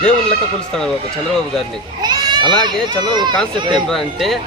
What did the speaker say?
దేవుని లెక్క కొలుస్తున్నారు ఒక చంద్రబాబు గారిని. అలాగే చంద్రబాబు కాన్సెప్ట్ ఏంట్రా అంటే.